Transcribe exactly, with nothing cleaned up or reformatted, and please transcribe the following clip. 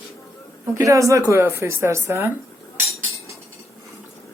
Biraz daha koy Afife istersen.